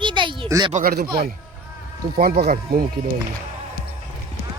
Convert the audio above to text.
લે પકડ તું ફોન, તું ફોન પકડ, હું મૂકી દઉં અહીંયા.